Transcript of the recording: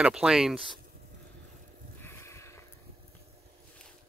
Plains.